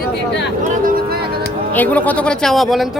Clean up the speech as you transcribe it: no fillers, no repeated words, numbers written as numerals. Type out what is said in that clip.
এগুলো কত করে চাওয়া বলেন তো?